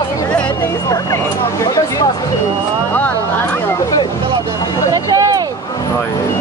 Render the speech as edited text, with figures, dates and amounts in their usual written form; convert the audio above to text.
É, tem isso também. Olha lá. Prefeito. Aí.